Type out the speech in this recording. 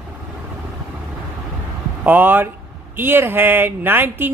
और ईयर है 19।